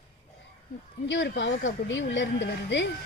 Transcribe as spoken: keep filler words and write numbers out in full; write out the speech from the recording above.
இங்கே ஒரு பாவக்காய் கொடி உள்ளேருந்து வருது.